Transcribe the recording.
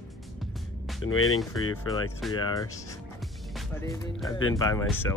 Been waiting for you for like 3 hours. What have you been doing? I've been by myself.